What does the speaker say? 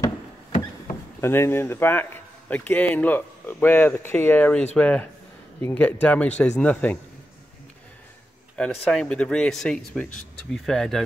And then in the back, again, look, where the key areas where you can get damaged, there's nothing. And the same with the rear seats, which, to be fair, don't